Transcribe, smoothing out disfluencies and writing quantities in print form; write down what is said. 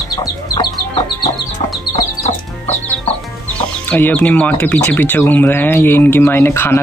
और ये अपनी माँ के पीछे पीछे घूम रहे हैं। ये इनकी माँ ने खाना।